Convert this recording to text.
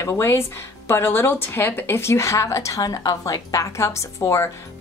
Giveaways. But a little tip, if you have a ton of like backups for